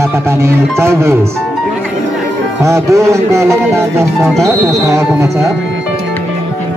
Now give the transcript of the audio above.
रातापानी 24। 2 अङ्क लगातार जस्नुहुन्छ त्यसको 3.75।